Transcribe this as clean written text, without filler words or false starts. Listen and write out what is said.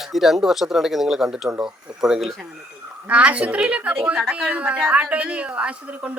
ഈ 2 വർഷത്തിനിടയ്ക്ക് നിങ്ങൾ കണ്ടിട്ടുണ്ടോ എപ്പോഴെങ്കിലും? ആശുപത്രിയിലൊക്കെ പോയിട്ട് ആട്ടോയില് ആശുപത്രി.